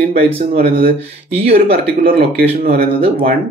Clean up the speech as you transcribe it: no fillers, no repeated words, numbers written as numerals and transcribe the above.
Bytes എന്ന് പറയുന്നത് ഈ ഒരു പർട്ടിക്കുലർ ലൊക്കേഷൻ എന്ന് പറയുന്നത് 1.